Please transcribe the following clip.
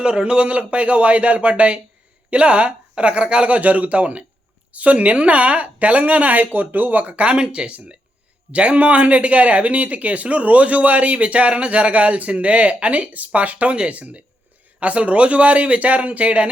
200కు పైగా వాయిదాలు పడ్డాయి. ఇలా రకరకాలుగా జరుగుతూ ఉన్నాయి. సో నిన్న తెలంగాణ హైకోర్టు ఒక కామెంట్ చేసింది. జగన్మోహన్ రెడ్డి గారి అవినీతి కేసులు రోజువారీ విచారణ జరగాల్సిందే అని స్పష్టం చేసింది. అసలు రోజువారీ విచారణ చేయడానికి